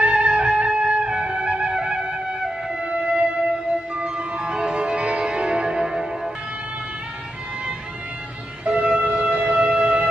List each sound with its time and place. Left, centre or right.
0.0 s music: right
8.6 s music: right